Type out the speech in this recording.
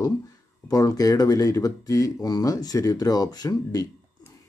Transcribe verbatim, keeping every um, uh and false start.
അപ്പോൾ കെയുടെ വില ഇരുപത്തി ഒന്ന്. ശരി ഉത്തരം ഓപ്ഷൻ ഡി.